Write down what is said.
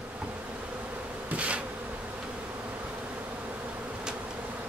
(no speech)